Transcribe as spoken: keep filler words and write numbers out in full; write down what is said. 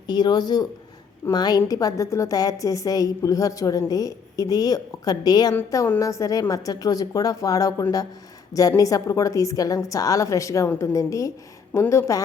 ఈరోజు మా ఇంటి పద్ధతిలో తయారు చేసే ఈ పులిహోర చూడండి. ఇది ఒక డే అంతా ఉన్నా సరే మరుసటి రోజు కూడా పాడవకుండా జర్నీస్ అప్పుడు కూడా తీసుకెళ్ళడానికి చాలా ఫ్రెష్గా ఉంటుందండి. ముందు ప్యాన్.